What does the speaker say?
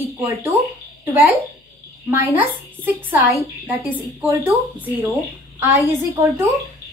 Equal to 12 minus 6i, that is equal to 0. I is equal to